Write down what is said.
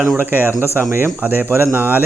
ഇവിടെ കയറേണ്ട സമയം. അതേപോലെ 4